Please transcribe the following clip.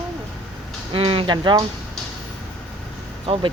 ชั้น 2 เขาไป